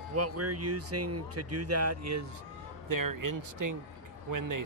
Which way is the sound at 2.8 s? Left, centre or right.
Right.